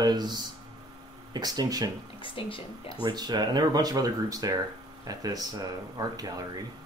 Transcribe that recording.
Was Extinction. Extinction, yes. Which, and there were a bunch of other groups there at this art gallery.